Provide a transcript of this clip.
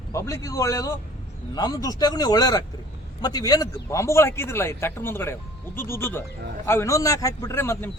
ಪಬ್ಲಿಕ್ಕಿಗೂ ಒಳ್ಳೇದು, ನಮ್ಮ ದೃಷ್ಟಿಯಾಗೂ ನೀವು ಒಳ್ಳೇರಾಗ್ತೀರಿ. ಮತ್ತೆ ಇವೇನು ಬಾಂಬುಗಳು ಹಾಕಿದ್ರಲ್ಲ ಈ ಟ್ರ್ಯಾಕ್ಟರ್ ಮುಂದ್ಗಡೆ ಉದ್ದುದ್ ಉದ್ದುದು, ಅವು ಇನ್ನೊಂದು ನಾಲ್ಕು ಹಾಕಿಬಿಟ್ರೆ ಮತ್ತೆ ನಿಮ್ಮ.